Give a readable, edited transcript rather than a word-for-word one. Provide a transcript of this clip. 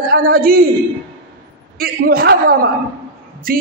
الأناجيل محرمة. في.